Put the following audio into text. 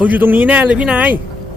อยู่ตรงนี้แน่เลยพี่นาย